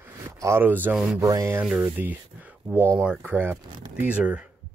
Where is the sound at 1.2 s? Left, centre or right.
Right.